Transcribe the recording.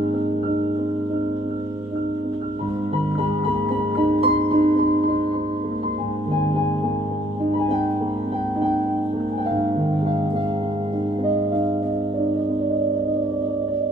(no speech)